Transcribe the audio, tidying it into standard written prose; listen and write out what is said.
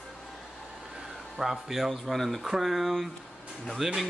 Raphael's running the crown in the living